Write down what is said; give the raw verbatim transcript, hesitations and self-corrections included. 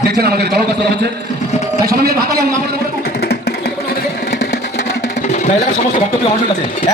দেখছেন আমাদের চড়ক গাছ তোলা হচ্ছে, তাই সবাই মিলে হাতালি মা। তাই এলাকার সমস্ত ভক্তপ্রিয় মানুষের কাছে।